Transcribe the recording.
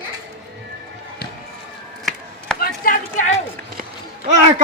50 રૂપિયા આવ્યો.